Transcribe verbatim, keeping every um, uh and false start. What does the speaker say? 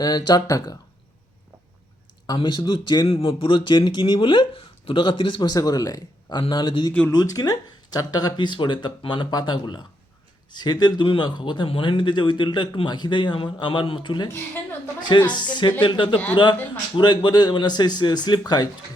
চার টাকা। আমি শুধু চেন, পুরো চেন কিনি বলে দু টাকা তিরিশ পয়সা করে নেয়, আর নাহলে যদি কেউ লুজ কিনে চার টাকা পিস পড়ে, তা মানে পাতাগুলা। সে তেল তুমি মাখো, কোথায় মনে নিতে যে ওই তেলটা একটু মাখিয়ে দেয় আমার আমার চুলে। কেন তোমার সে সে তেলটা তো পুরা পুরো একবারে মানে সে স্লিপ খায়।